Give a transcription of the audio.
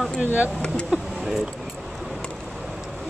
Ang init.